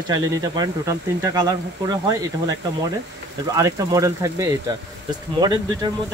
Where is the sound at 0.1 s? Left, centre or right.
Centre.